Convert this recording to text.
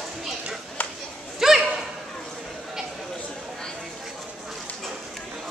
Do it!